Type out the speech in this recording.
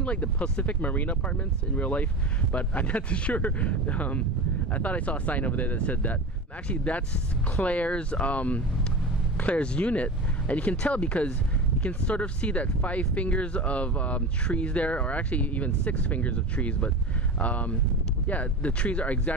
Like the Pacific Marina Apartments in real life, but I'm not too sure. I thought I saw a sign over there that said that. Actually, that's Claire's unit, and you can tell because you can sort of see that 5 fingers of trees there, or actually even 6 fingers of trees. But yeah, the trees are exactly.